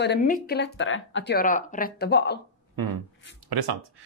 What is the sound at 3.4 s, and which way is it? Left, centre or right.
Speech, right.